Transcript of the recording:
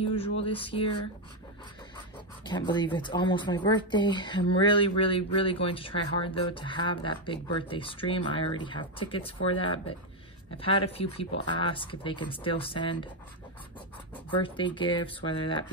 Usual this year. Can't believe it's almost my birthday. I'm really, really, really going to try hard though to have that big birthday stream. I already have tickets for that, but I've had a few people ask if they can still send birthday gifts, whether that be